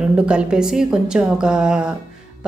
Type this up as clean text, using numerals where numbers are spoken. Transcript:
రెండు కలిపేసి కొంచెం ఒక